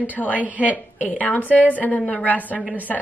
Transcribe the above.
Until I hit 8 ounces, and then the rest I'm gonna set